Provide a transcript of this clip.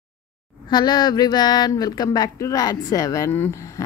Hello everyone, welcome back to Rad 7.